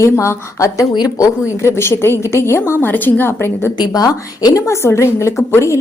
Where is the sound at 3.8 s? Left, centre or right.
Left.